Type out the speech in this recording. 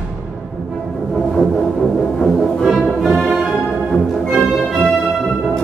(no speech)